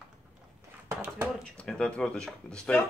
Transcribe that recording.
Отверточка. Это отверточка. Достаю.